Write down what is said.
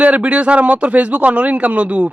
এর ভিডিও ছাড়া মাত্র ফেসবুক অনর ইনকাম ন দিবো।